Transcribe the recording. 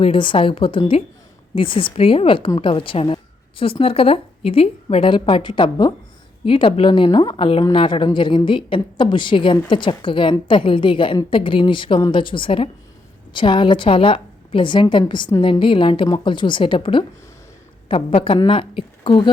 Video సాగిపోతుంది. This is Priya, welcome to our channel. చూస్తున్నారు కదా, ఇది వెడల్పాటి టబ్బు. ఈ టబ్లో నేను అల్లం నాటడం జరిగింది. ఎంత బుషిగా, ఎంత చక్కగా, ఎంత హెల్తీగా, ఎంత గ్రీనిష్గా ఉందో చూసారా. చాలా చాలా ప్లెజెంట్ అనిపిస్తుందండి ఇలాంటి మొక్కలు చూసేటప్పుడు. టబ్బ కన్నా ఎక్కువగా.